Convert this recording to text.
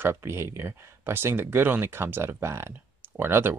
Corrupt behavior by saying that good only comes out of bad, or in other